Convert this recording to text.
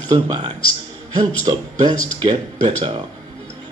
Thermax helps the best get better.